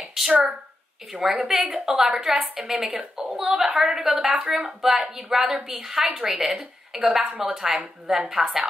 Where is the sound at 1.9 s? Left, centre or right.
Centre.